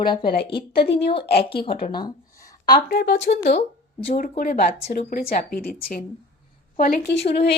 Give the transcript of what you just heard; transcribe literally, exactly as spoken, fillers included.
ঘোরাফেরা ইত্যাদি নিয়েও একই ঘটনা। আপনার পছন্দ জোর করে বাচ্চার উপরে চাপিয়ে দিচ্ছেন, ফলে কি শুরু হয়ে।